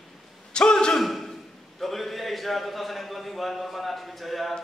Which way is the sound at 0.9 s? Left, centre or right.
Centre.